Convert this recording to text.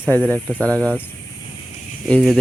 সাইজের একটা চারা গাছ। এই যে।